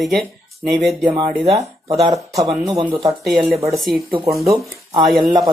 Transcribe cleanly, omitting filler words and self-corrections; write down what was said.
ನೈವೇದ್ಯ ಮಾಡಿದ ಪದಾರ್ಥವನ್ನು ಒಂದು ತಟ್ಟೆಯಲ್ಲಿ ಬಡಿಸಿ ಇಟ್ಟುಕೊಂಡು ಆ ಎಲ್ಲ.